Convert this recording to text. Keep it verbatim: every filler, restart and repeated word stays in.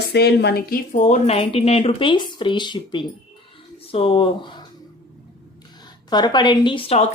Sale మనకి four ninety nine rupees free shipping. So త్వరపడండి, stock.